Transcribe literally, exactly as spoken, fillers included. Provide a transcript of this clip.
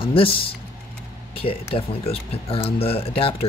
On this kit, it definitely goes, or on the adapter.